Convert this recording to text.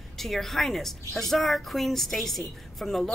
To Your Highness, Hussar Queen Stacy, from the